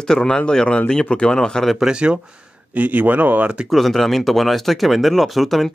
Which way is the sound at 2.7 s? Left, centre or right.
Right.